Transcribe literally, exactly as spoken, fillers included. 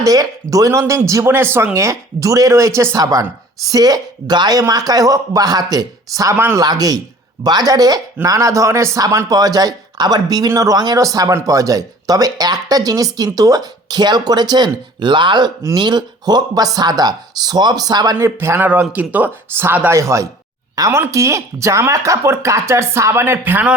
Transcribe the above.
আমাদের দৈনন্দিন জীবনের সঙ্গে জুড়ে রয়েছে সাবান। সে গায়ে মাখায় হোক বা হাতে, সাবান লাগেই। বাজারে নানা ধরনের সাবান পাওয়া যায়, আবার বিভিন্ন রঙেরও সাবান পাওয়া যায়। তবে একটা জিনিস কিন্তু খেয়াল করেছেন, লাল, নীল হোক বা সাদা, সব সাবানের ফেনার রঙ কিন্তু সাদাই হয়। এমনকি জামা কাপড় কাচার সাবানের ফেনা।